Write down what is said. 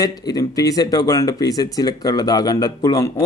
ඉතින් ප්‍රීසෙට් ඔයගොල්ලන්ට preset select කරලා දාගන්නත් පුළුවන්.